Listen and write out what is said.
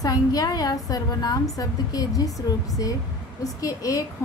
संज्ञा या सर्वनाम शब्द के जिस रूप से उसके एक।